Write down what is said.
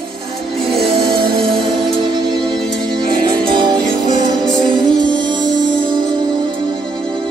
Happier, and I know you will too.